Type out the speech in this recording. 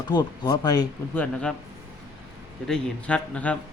โทษขออภัยเพื่อนๆนะครับ จะได้เห็นชัดนะครับ